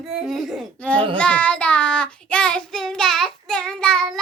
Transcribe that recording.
La la la. Gelsin gelsin la.